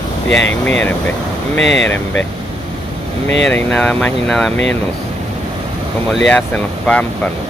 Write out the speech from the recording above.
Bien, miren, ve, miren, ve. Miren nada más y nada menos cómo le hacen los pámpanos.